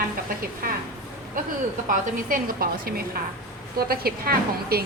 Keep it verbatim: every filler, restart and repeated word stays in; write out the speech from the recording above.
กับตะเข็บข้าง ก็คือกระเป๋าจะมีเส้นกระเป๋าใช่ไหมคะ ตัวตะเข็บข้างของกางเกง